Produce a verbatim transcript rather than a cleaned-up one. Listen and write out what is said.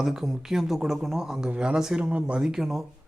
அதுக்கு முக்கியத்துவம் கொடுக்கணும். அங்கே வேலை செய்கிறவங்கள மதிக்கணும்.